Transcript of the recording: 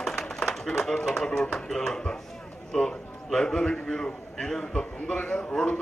మీరు ఒకసారి చప్పట్లు కొట్టిన పిల్లలంతా. సో లైబ్రరీకి మీరు వీలైనంత తొందరగా రోడ్డు.